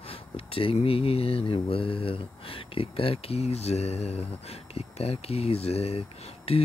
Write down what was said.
Take me anywhere. Kick back easy, kick back easy. Do.